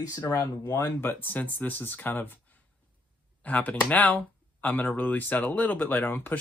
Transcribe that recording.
Release it around 1, but since this is kind of happening now, I'm going to release that a little bit later. I'm going to push